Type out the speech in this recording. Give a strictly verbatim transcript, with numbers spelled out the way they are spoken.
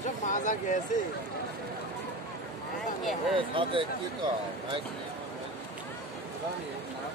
সব মাজা গেছে। সাথে কি তো।